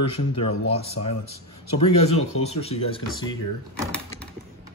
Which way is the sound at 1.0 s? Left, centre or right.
Left.